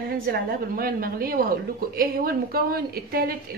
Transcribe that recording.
هنزل عليها بالمية المغليه وهقول لكم إيه هو المكون الثالث.